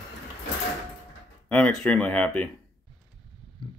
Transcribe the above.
I'm extremely happy.